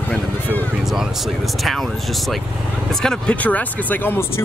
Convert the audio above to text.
Been in the Philippines, honestly. This town is just like, it's kind of picturesque. It's like almost too